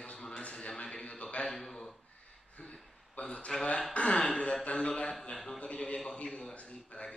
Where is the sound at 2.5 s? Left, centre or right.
Left.